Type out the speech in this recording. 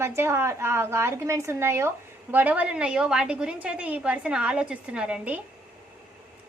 మధ్య ఆర్గ్యుమెంట్స్ ఉన్నాయో, గొడవలు ఉన్నాయో వాటి గురించి అయితే ఈ పర్సన్ ఆలోచిస్తున్నారండి.